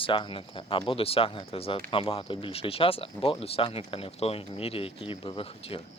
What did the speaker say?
Досягнете, або досягнете за набагато більший час, або досягнете не в той мірі, якій би ви хотіли.